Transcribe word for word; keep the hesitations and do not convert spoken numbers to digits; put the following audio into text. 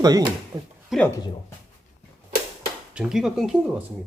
가 여기 있네. 불이 안 켜지노. 전기가 끊긴 것 같습니다.